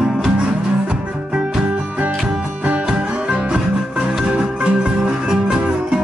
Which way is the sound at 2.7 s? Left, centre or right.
Right.